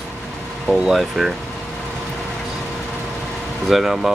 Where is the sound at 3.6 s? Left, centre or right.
Centre.